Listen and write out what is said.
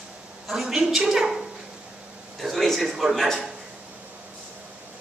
Are you being cheated? That's why it's called magic.